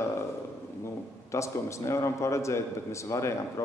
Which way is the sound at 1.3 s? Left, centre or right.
Left.